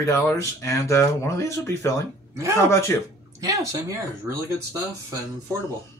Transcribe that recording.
$3, and one of these would be filling. Yeah. How about you? Yeah, same here. It's really good stuff and affordable.